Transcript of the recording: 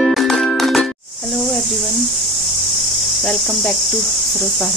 Hello everyone, welcome back to Saroj.